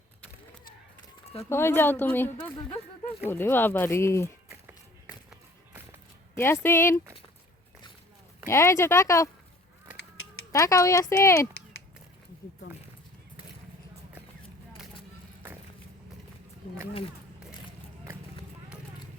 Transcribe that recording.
কই যাও তুমি? ওরে বাবারে। ইয়াসিন, এই যে তাকাও, তাকাও ইয়াসিন।